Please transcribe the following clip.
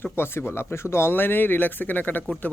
Possible. আপনি শুধু অনলাইনেই রিল্যাক্সে কেনাকাটা করতে।